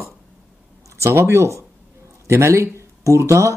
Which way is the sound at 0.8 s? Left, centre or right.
Right.